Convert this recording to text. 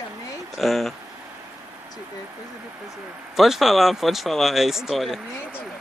Pode falar, é história. Antigamente,